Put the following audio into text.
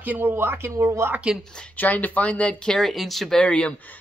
We're walking, trying to find that carrot in Shibarium.